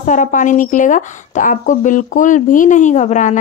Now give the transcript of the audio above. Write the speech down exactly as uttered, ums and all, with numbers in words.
सारा पानी निकलेगा, तो आपको बिल्कुल भी नहीं घबराना।